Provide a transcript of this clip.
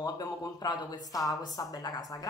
Abbiamo comprato questa bella casa.